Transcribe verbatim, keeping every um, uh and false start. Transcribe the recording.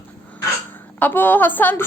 Abo Hasan.